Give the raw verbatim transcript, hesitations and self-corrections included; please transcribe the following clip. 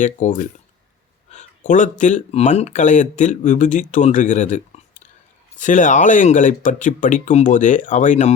கோவில். குளத்தில் மண் கலயத்தில் விபூதி தோன்றுகிறது. சில ஆலயங்களைப் பற்றி படிக்கும்போதே அவை நம்.